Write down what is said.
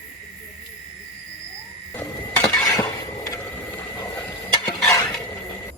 (no speech)